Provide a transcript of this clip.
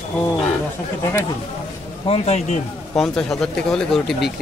ও দর্শককে দেখাইছি 50 দিন। 50,000 টাকা হলে গরুটি বিক্রি।